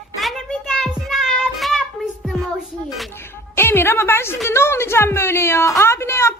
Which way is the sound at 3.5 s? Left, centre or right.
Left.